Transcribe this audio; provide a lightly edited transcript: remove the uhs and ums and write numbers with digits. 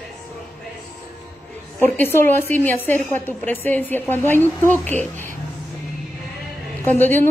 Porque solo así me acerco a tu presencia, cuando hay un toque. Cuando Dios